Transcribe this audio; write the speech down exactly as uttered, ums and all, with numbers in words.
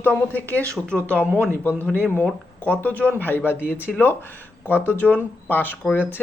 তম থেকে সতেরোতম নিবন্ধনে মোট কতজন ভাইবা দিয়েছিল, কতজন পাশ করেছে।